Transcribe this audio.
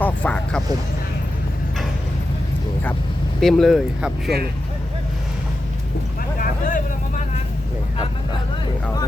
อกฝากครับผม นี่ครับ เต็มเลยครับช่วงนี้ นี่ครับอ่ะเบิ่งเอา